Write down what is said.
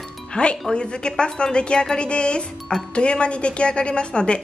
はい、お湯漬けパスタの出来上がりです。あっという間に出来上がりますので、